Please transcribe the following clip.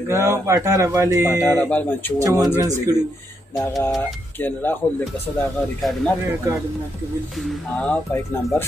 په 18 بالی. په 18 بال باندې 54 رنز کړي. دا هغه کې راهول د کسه دا هغه ریکارډ مات. ریکارډ مات کړ، بالکل. په یک نمبر.